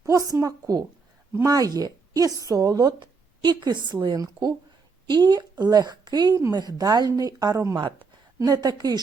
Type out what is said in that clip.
По смаку має і солод, і кислинку, і легкий мигдальний аромат. Не такий.